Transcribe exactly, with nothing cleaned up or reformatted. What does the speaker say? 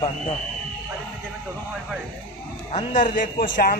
अंदर अंदर देखो शाम।